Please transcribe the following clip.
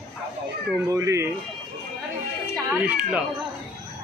डोंबिवली ईस्टला.